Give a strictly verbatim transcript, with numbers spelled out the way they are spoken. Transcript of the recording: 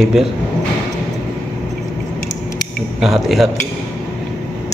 River. Nahati-hati.